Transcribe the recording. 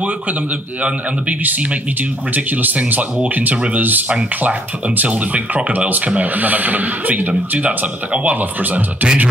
Work with them, and the BBC make me do ridiculous things like walk into rivers and clap until the big crocodiles come out, and then I've got to feed them. Do that type of thing. A wildlife presenter. Danger.